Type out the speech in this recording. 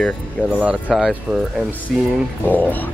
Here, got a lot of ties for emceeing. Oh,